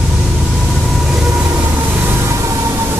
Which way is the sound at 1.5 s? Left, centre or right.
Right.